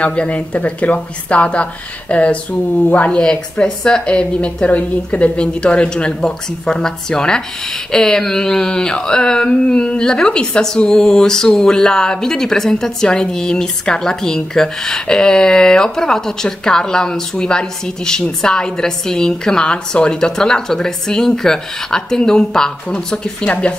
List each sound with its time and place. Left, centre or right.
0.0 s a woman's voice: left
3.1 s a woman's voice: centre
7.9 s a sound: centre